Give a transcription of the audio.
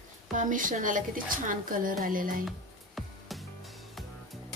पहा, मिश्रणाला किती छान कलर आलेला आहे.